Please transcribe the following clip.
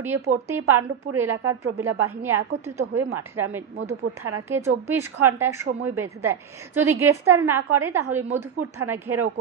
ছড়িয়ে পড়তেই পাণ্ডবপুর এলাকার প্রমীলা বাহিনী একত্রিত হয়ে মাঠে নামেন। মধুপুর থানাকে 24 ঘন্টার সময় বেঁধে দেয়। যদি গ্রেফতার না করে তাহলে মধুপুর থানা ঘেরাও।